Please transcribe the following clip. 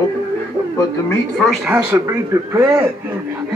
But the meat first has to be prepared.